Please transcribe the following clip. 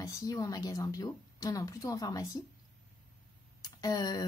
Ou en magasin bio. Non, non, plutôt en pharmacie.